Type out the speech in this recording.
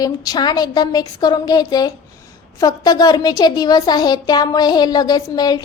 छान एकदम मिक्स करून घ्यायचे. फक्त गरमीचे दिवस आहेत, त्यामुळे हे लगेच मेल्ट.